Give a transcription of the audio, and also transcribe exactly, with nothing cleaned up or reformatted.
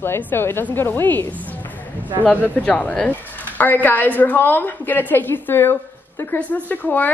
So it doesn't go to waste. Exactly. Love the pajamas. All right guys, we're home. I'm gonna take you through the Christmas decor.